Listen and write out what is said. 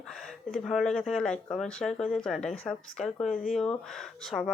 যদি ভালো লেগে থাকে like, comment, share করে দিও, চ্যানেলটাকে সাবস্ক্রাইব করে দিও সবাই।